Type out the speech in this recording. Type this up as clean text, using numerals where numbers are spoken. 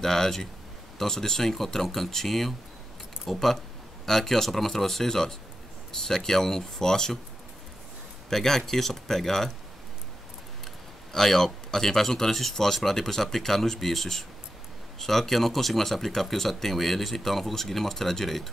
Então só deixa eu encontrar um cantinho. Opa, aqui, ó, só pra mostrar pra vocês, ó. Isso aqui é um fóssil. Pegar aqui, só pra pegar. Aí, ó, a gente vai juntando esses fósseis pra depois aplicar nos bichos. Só que eu não consigo mais aplicar porque eu já tenho eles, então não vou conseguir mostrar direito.